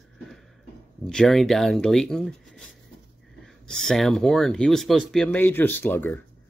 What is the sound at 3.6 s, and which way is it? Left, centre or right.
Speech, centre.